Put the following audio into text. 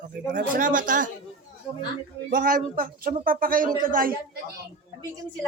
Okay, maraming salamat ha. Baka saan mo papakainin ito, Day? Sabihin sila.